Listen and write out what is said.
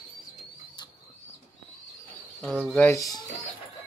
Guys.